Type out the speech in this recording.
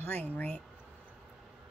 Behind, right?